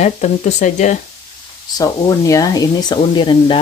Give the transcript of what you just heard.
Tentu saja soun ya, ini soun direndam.